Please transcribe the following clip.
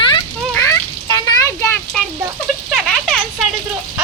ಚೆನ್ನಾಗಿ ಡ್ಯಾನ್ಸ್ ಆಡ್ದು. ಚೆನ್ನಾಗಿ ಡ್ಯಾನ್ಸ್ ಆಡಿದ್ರು.